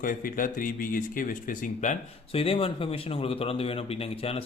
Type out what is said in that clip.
Square ஃபீட்டில் 3 BHK west facing plan. So இதே மாதிரி இன்ஃபர்மேஷன் உங்களுக்கு தொடர்ந்து வேணும் அப்படின்னா எங்கள் சேனல்.